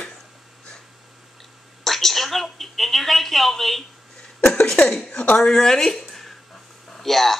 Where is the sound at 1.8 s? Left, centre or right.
Centre.